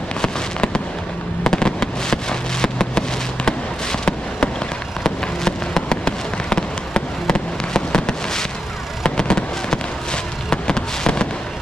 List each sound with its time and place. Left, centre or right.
0.2 s fireworks: left